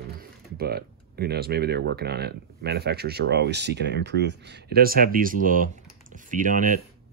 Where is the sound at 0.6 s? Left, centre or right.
Right.